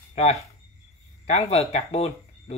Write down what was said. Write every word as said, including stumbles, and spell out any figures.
Rồi, cán vợt carbon.